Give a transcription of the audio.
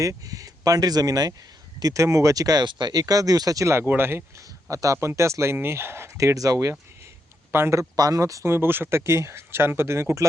पांढरी जमीन आहे, तिथे मुगाची काय अवस्था आहे. एकाच दिवसाची लागवड आहे. आता आपण त्याच लाईनने थेट जाऊया. पांढरं पानच तुम्ही बघू शकता की छान पद्धतीने कुठला.